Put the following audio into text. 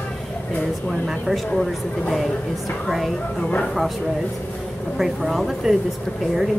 Is one of my first orders of the day is to pray over Crossroads. I pray for all the food that's prepared.